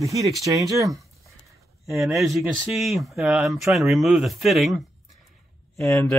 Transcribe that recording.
The heat exchanger, and as you can see, I'm trying to remove the fitting, and